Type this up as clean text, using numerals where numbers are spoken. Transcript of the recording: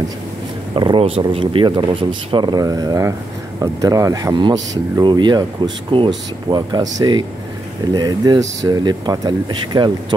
الروز، الروز الأبيض، الروز الأصفر، الذرة، الحمص، اللوبيا، كسكس، pois cassés، العدس، les pâtes على الاشكال.